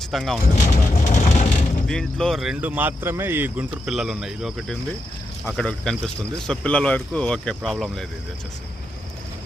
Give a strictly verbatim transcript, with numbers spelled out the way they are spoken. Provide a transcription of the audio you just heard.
ఖచ్చితంగా ఉంటుంది. దీంట్లో రెండు మాత్రమే ఈ గుంటూరు పిల్లలు ఉన్నాయి. ఇది ఒకటి ఉంది, అక్కడ ఒకటి కనిపిస్తుంది. సో పిల్లల వరకు ఓకే, ప్రాబ్లం లేదు. ఇది వచ్చేసి.